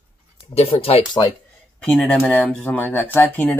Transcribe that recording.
Different types, like peanut M&Ms or something like that. Because I had peanut